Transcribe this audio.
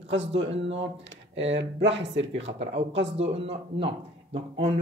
قصده انه راح يصير في خطر، أو قصده انه non. Donc on.